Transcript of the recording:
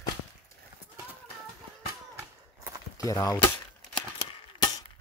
Get out.